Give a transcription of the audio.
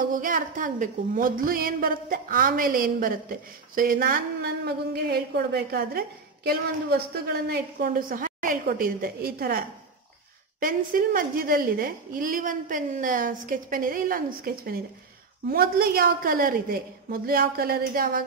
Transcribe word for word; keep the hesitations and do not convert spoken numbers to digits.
ಮಗುಗೆ ಅರ್ಥ ಆಗಬೇಕು, ಮೊದಲು ಏನು ಬರುತ್ತೆ ಆಮೇಲೆ ಏನು ಬರುತ್ತೆ. ಸೊ ನಾನು ನನ್ನ ಮಗುಂಗೆ ಹೇಳ್ಕೊಡ್ಬೇಕಾದ್ರೆ ಕೆಲವೊಂದು ವಸ್ತುಗಳನ್ನು ಇಟ್ಕೊಂಡು ಸಹ ಹೇಳ್ಕೊಟ್ಟಿದ್ದೆ. ಈ ಥರ ಪೆನ್ಸಿಲ್ ಮಧ್ಯದಲ್ಲಿದೆ, ಇಲ್ಲಿ ಒಂದು pen sketch pen ಇದೆ, ಇಲ್ಲೊಂದು ಸ್ಕೆಚ್ ಪೆನ್ ಇದೆ. ಮೊದಲು ಯಾವ ಕಲರ್ ಇದೆ, ಮೊದಲು ಯಾವ ಕಲರ್ ಇದೆ ಆವಾಗ.